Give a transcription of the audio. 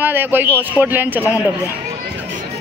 दे कोई को हॉटस्पॉट लेन चलाऊं डब जा।